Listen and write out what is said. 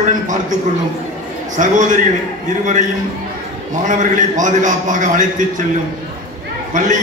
பார்த்துக் கொள்ளும் சகோதரிகள் இருவரையும் மாணவர்களை பாதுகாப்பாக அழைத்துச் செல்லும் பள்ளி.